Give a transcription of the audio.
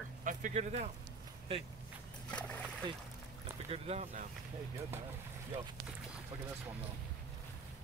I figured it out. Hey. Hey, I figured it out now. Hey, good, man. Yo, look at this one, though.